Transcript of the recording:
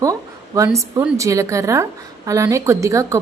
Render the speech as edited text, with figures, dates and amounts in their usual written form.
1 spoon జీలకర్ర, అలానే కొద్దిగా.